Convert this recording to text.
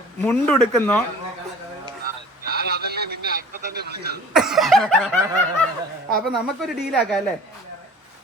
മുണ്ടുടുക്കുന്നോ? അപ്പൊ നമുക്കൊരു ഡീലാക്കാം അല്ലേ?